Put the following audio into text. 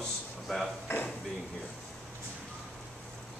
About being here?